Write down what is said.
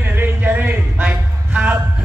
នារីចេះទេ ម៉េច ហើប។